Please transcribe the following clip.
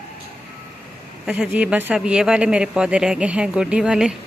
अच्छा जी, बस अब ये वाले मेरे पौधे रह गए हैं, गोडी वाले।